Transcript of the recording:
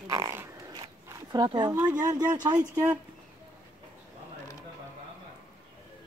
Fırat o. Gel lan gel gel çay iç gel.